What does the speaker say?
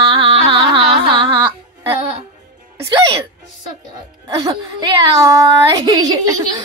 Ha ha ha ha. Screw you! Suck it. Yeah.